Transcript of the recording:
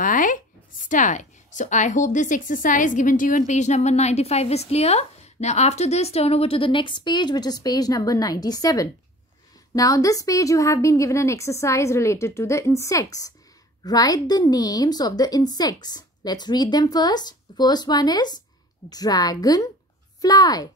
Sty. So I hope this exercise given to you on page number 95 is clear. Now after this, turn over to the next page, which is page number 97. Now on this page, you have been given an exercise related to the insects. Write the names of the insects. Let's read them first. The first one is dragonfly.